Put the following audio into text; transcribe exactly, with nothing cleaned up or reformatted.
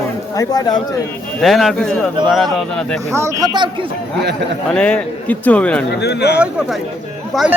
ভাই কয়টা আনছে? দেন আর কিছু বাড়া দেওয়া যায় না, দেখেন। হাল খাতার কি মানে কিচ্ছু হবে না নি। ওই কথাই।